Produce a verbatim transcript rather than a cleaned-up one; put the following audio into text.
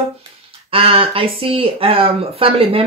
Uh, I see um, family members.